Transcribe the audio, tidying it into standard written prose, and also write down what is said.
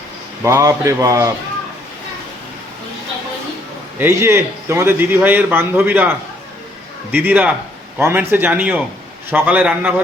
বাপ রে বাপ। এই যে তোমাদের দিদিভাইয়ের বান্ধবীরা, দিদিরা কমেন্টসে জানিও সকালে রান্নাঘর।